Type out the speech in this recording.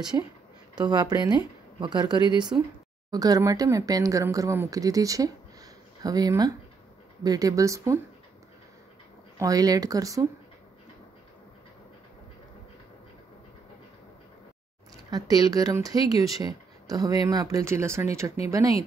છે. તો હવે આપણે એને વઘાર કરી દઈશું. વઘાર માટે મેં પેન ગરમ કરવા મૂકી દીધી છે. હવે એમાં 2 table spoon oil add કરશું. આ તેલ ગરમ થઈ ગયું છે, તો હવે એમાં આપણે જે લસણની ચટણી બનાવી.